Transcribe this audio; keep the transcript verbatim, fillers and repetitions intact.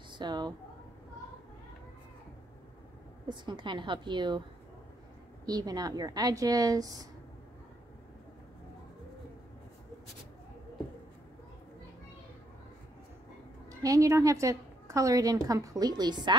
So this can kind of help you even out your edges. And you don't have to color it in completely solid.